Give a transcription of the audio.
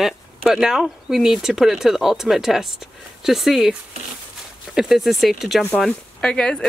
But now we need to put it to the ultimate test to see if this is safe to jump on. All right guys,